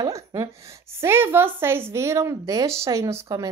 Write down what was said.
Se vocês viram, deixa aí nos comentários.